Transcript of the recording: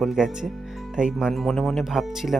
গেছে। তাই মনে মনে ভাবছিলাম।